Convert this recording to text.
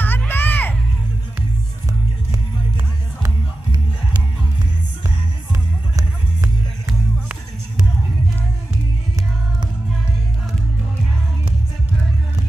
안 돼!